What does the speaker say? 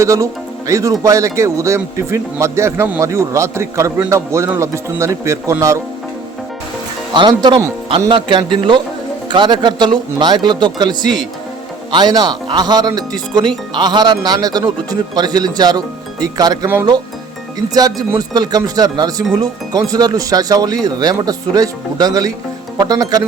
పేదలు 5 రూపాయలకే ఉదయం టిఫిన్, మధ్యాహ్నం మరియు రాత్రి కడుపు నిండా భోజనం లభిస్తుందని పేర్కొన్నారు. అనంతరం అన్న క్యాంటీన్లో కార్యకర్తలు, నాయకులతో కలిసి ఆయన ఆహారాన్ని తీసుకొని ఆహార నాణ్యతను, రుచిని పరిశీలించారు. ఈ కార్యక్రమంలో incharge municipal commissioner Narasimhulu, కౌన్సిలర్లు శాషావలి, రేమట సురేష్, బుడ్డంగలి, పట్టణ.